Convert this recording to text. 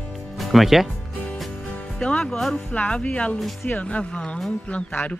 Como é que é? Então agora o Flávio e a Luciana vão plantar o